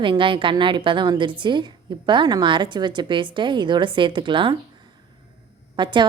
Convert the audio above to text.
வெங்காயம் கண்ணாடி பதம் வந்துருச்சு. இப்போ நம்ம அரைச்சி வச்ச பேஸ்ட்டை இதோடு சேர்த்துக்கலாம். பச்சை.